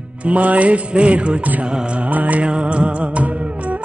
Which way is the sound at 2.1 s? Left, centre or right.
Right.